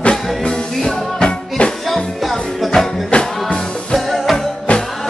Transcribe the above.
It's your down for taking love.